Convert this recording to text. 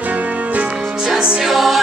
Just your